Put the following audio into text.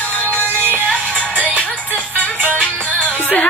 She said,